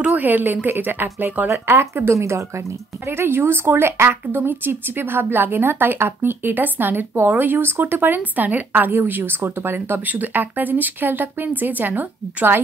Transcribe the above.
পুরো হেয়ার লেন্থে এটা অ্যাপ্লাই করার একদমই দরকার নেই। আর এটা ইউজ করলে একদমই চিপচিপে ভাব লাগে না, তাই আপনি এটা স্নানের পরও ইউজ করতে পারেন, স্নানের আগেও ইউজ করতে পারেন। তবে শুধু একটা জিনিস খেয়াল রাখবেন যে যেন ড্রাই।